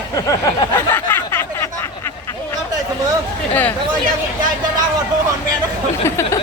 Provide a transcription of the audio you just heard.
ผมรับได้เสมอแต่ว่าอย่าด่าหอดพ่อหอดแม่นะครับ